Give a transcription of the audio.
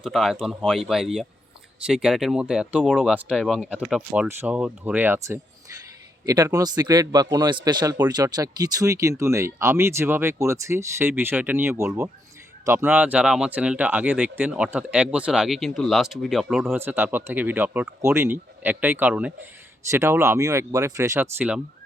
এতটা আয়তন হয় বা এরিয়া, সেই ক্যারেটের মধ্যে এত বড় গাছটা এবং এতটা ফলসহ ধরে আছে। এটার কোনো সিক্রেট বা কোনো স্পেশাল পরিচর্যা কিছুই কিন্তু নেই। আমি যেভাবে করেছি সেই বিষয়টা নিয়ে বলবো। তো আপনারা যারা আমার চ্যানেলটা আগে দেখতেন, অর্থাৎ এক বছর আগে কিন্তু last video upload হয়েছে, তারপর থেকে ভিডিও আপলোড করিনি একটাই কারণে, সেটা হলো আমিও একবারে ফ্রেশার ছিলাম।